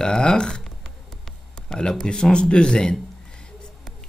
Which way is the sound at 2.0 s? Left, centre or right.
Centre.